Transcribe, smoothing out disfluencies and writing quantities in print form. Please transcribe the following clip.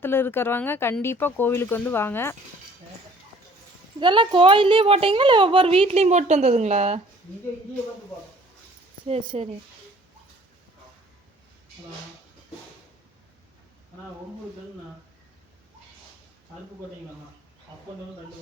இருக்கிறவங்க கண்டிப்பாக கோவிலுக்கு வந்து வாங்க. இதெல்லாம் கோயில்லையே போட்டிங்களா இல்லை ஒவ்வொரு வீட்லேயும் போட்டு வந்ததுங்களா? சரி சரி. அண்ணா 9 டன்னுண்ணா. அருப்புக்கோட்டைங்களாண்ணா. Up and down ரெண்டு.